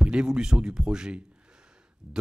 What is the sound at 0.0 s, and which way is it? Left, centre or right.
Speech, centre.